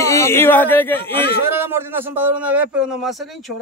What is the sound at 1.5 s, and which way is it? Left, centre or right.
A man's voice, centre.